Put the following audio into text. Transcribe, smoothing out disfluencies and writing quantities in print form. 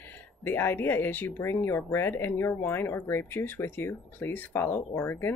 The idea is you bring your bread and your wine or grape juice with you. Please follow Oregon.